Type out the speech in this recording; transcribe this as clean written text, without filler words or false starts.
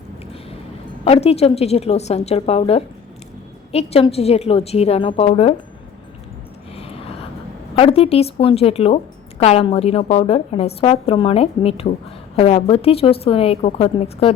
અડધી ચમચી જેટલો સંચળ પાવડર, 1 ચમચી જેટલો જીરાનો પાવડર, અડધી ટીસ્પૂન જેટલો કાળા મરીનો પાવડર અને સ્વાદ પ્રમાણે મીઠું. હવે આ બધી જ વસ્તુને એક વખત મિક્સ કરી.